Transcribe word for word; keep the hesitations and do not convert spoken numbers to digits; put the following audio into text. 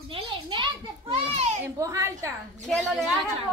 Dele, mente, pues. En voz alta. Que lo leas en voz.